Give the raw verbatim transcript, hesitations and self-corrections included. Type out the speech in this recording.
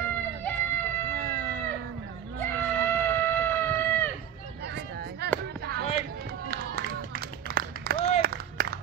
Run, run, run. Next day.